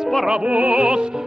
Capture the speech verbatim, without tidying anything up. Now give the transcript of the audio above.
Паровоз.